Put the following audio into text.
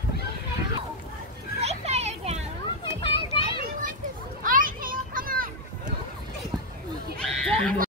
Play fire down. Play fire down. All right, Caleb, come on.